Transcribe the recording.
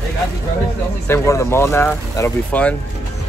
Then we're going to the mall now. That'll be fun.